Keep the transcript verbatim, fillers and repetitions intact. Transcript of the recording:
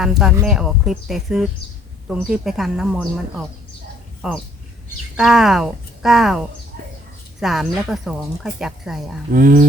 ตอนแม่ออกคลิปแต่ซื้อ ตรงที่ไปทำน้ำมนต์มันออก ออก เก้าเก้า สามแล้วก็สองเขาจับใส่เอา อืม